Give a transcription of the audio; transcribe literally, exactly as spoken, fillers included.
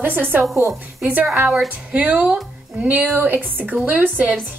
This is so cool. These are our two new exclusives.